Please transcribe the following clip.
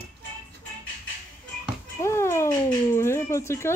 Wow, hebat sekali.